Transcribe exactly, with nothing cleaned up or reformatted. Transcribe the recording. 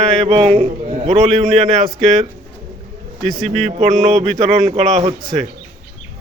এবং গোরল ইউনিয়নে আজকের টিসিবি পণ্য বিতরণ করা হচ্ছে।